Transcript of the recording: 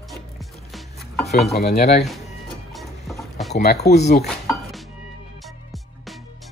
Fönt van a nyereg. Akkor meghúzzuk.